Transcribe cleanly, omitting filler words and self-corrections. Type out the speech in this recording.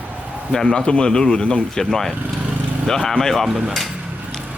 งานน้องทุกมือฤดูนี้ต้องเขียดหน่อย เดี๋ยวหาไม้ออมมันมา